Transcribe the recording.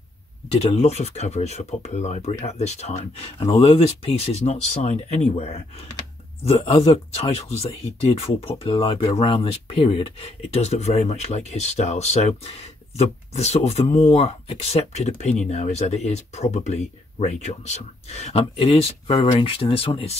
did a lot of covers for Popular Library at this time, and although this piece is not signed anywhere, the other titles that he did for Popular Library around this period, it does look very much like his style. So the sort of the more accepted opinion now is that it is probably Ray Johnson. It is very, very interesting, this one. It's